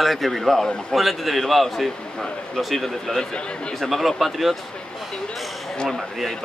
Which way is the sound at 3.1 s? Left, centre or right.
Centre.